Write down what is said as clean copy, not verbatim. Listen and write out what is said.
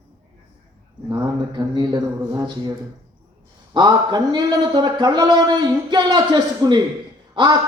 నాన్న కన్నీళ్లను వృధా చేయడు. ఆ కన్నీళ్లను తన కళ్ళలోనే ఇంకేలా చేసుకుని ఆ.